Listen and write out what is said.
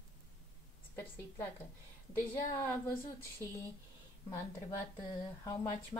Sper să-i placă. Deja a văzut și m-a întrebat how much.